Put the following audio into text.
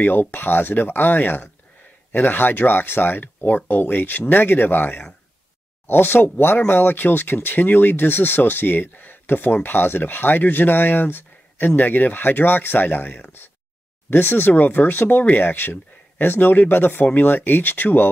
H3O positive ion and a hydroxide or OH negative ion. Also, water molecules continually dissociate to form positive hydrogen ions and negative hydroxide ions. This is a reversible reaction as noted by the formula H2O.